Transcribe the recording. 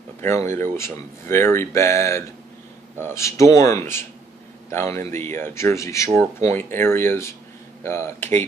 Apparently there was some very bad storms down in the Jersey Shore Point areas, Cape.